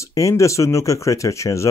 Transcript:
In the Sundhnúka crater chain,